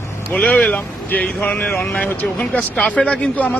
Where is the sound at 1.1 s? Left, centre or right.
Left.